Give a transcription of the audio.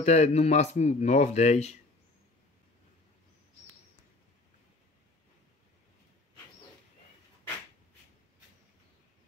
Até no máximo 9, 10.